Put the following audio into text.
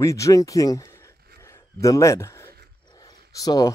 We drinking the lead. So.